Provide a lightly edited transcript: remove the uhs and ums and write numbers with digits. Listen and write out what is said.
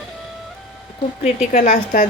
खूप क्रिटिकल असतात.